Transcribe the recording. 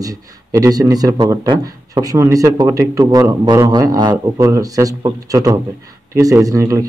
এটি হচ্ছে নিচের পকেটটা। সবসময় নিচের পকেটটা একটু বড় বড় হয় আর উপরের চেস্ট পকেট ছোট হবে, ঠিক আছে? এই জিনিসগুলো।